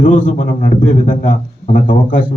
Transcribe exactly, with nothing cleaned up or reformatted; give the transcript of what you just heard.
ఈరోజు మనం నడిపే విధంగా మనకు అవకాశం.